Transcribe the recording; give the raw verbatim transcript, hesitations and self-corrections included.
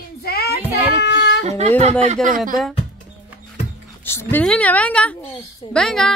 Mire, ¿dónde quiere meter? Virginia, venga. Venga.